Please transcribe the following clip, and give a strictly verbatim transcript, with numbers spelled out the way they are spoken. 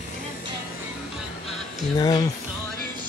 اینم.